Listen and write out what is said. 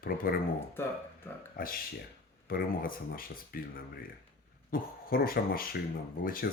Про перемогу. Так. А ще перемога — це наша спільна мрія. Ну, хороша машина, величезна.